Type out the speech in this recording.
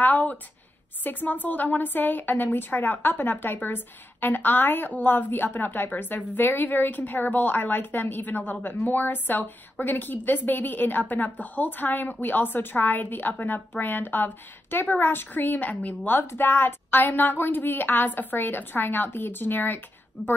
About 6 months old, I want to say, and then we tried out UpNUp diapers, and I love the UpNUp diapers. They're very, very comparable. I like them even a little bit more, so we're gonna keep this baby in UpNUp the whole time. We also tried the UpNUp brand of diaper rash cream, and we loved that. I am not going to be as afraid of trying out the generic